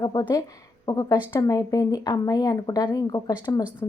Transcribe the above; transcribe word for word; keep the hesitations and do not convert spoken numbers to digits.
కాకపోతే ఒక కష్టం అయిపోయింది అమ్మాయి అనుకుంటారు, ఇంకో కష్టం వస్తుంది.